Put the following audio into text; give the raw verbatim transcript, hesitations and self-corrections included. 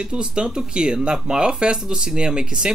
Títulos, tanto que na maior festa do cinema e que sempre